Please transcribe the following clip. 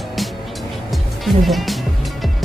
Diba?